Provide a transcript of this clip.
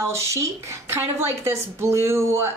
Chic, kind of like this blue